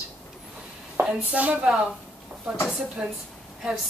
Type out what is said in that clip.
And some of our participants have